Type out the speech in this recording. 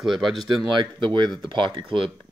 Clip. I just didn't like the way that the pocket clip